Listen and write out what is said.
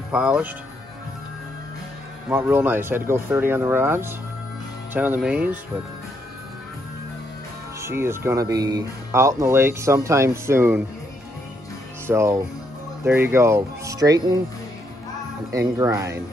Polished. Come out real nice. I had to go 30 on the rods, 10 on the mains, but she is going to be out in the lake sometime soon. So there you go. Straighten and grind.